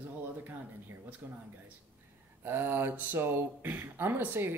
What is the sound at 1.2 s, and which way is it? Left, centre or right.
Speech, right.